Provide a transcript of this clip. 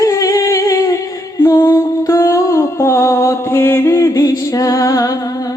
মুক্ত পথের দিশা।